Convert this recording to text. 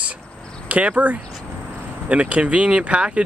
Camper in a convenient package.